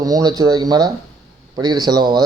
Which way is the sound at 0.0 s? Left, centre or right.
Centre.